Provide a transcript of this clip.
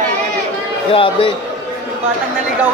Grabe. Batang naligaw.